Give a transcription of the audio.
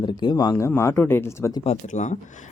வந்திருக்கு. வாங்க மாட்டோட டீட்டெயில்ஸ் பற்றி பார்த்துக்கலாம்.